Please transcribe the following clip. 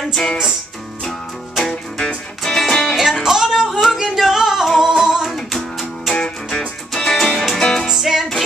Dix and Otto Hoogendoorn. Sand.